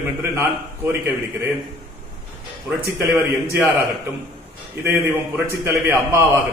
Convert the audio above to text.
என்று நான் கோரிக்கை விடுக்கிறேன். புரட்சித் தலைவர் எம்ஜிஆர் ஆகட்டும், இதய தெய்வம் புரட்சித் தலைவி அம்மாவாகட்டும்.